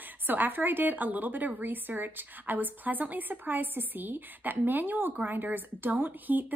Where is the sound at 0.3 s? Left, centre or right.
Right.